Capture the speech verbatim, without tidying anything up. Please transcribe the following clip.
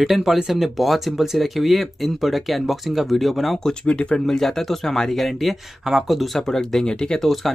Return policy हमने बहुत simple सी रखी हुई है। इन प्रोडक्ट के अनबॉक्सिंग का वीडियो बनाओ, कुछ भी डिफरेंट मिल जाता है तो उसमें हमारी गारंटी है, हम आपको दूसरा प्रोडक्ट देंगे, ठीक है। तो उसका।